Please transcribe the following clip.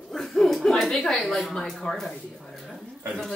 I think I like my card idea better. I do.